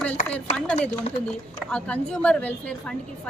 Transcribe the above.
Welfare fund అనేది ఉంటుంది. ఆ కన్జ్యూమర్ వెల్ఫేర్ ఫండ్కి.